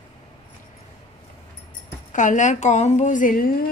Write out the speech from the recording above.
Colour combos.